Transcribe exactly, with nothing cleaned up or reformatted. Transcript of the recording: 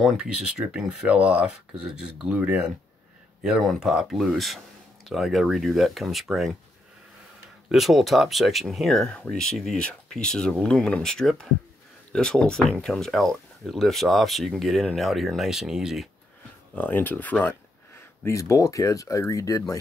One piece of stripping fell off because it's just glued in. The other one popped loose, so I gotta redo that come spring. This whole top section here, where you see these pieces of aluminum strip, this whole thing comes out. It lifts off so you can get in and out of here nice and easy, uh, into the front. These bulkheads I redid myself.